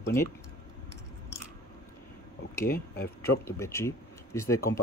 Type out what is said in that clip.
Open it. Okay, I've dropped the battery. This is the